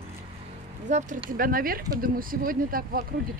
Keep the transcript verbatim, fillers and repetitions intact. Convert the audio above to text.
Завтра тебя наверх подниму. Сегодня так в округе.